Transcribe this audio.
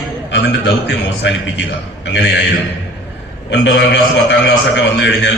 അതിന്റെ ദൗത്യം അവസാനിപ്പിക്കുക. അങ്ങനെയായിരുന്നു. 9ാം ക്ലാസ് 10ാം ക്ലാസ് ഒക്കെ വന്നു കഴിഞ്ഞാൽ.